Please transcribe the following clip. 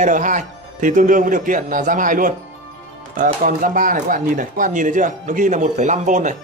R2 thì tương đương với điều kiện là RAM 2 luôn. Còn RAM 3 này các bạn nhìn này, các bạn nhìn thấy chưa? Nó ghi là 1,5V này.